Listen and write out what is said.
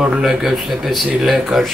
Göztepe'siyle,